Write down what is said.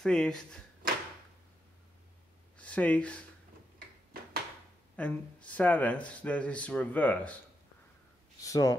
Fifth, sixth, and seventh, that is reverse. So.